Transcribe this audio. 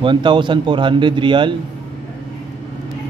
1,400 riyal.